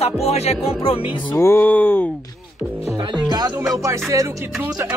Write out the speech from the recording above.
Porra já é compromisso. Uou. Tá ligado, meu parceiro, que truta é.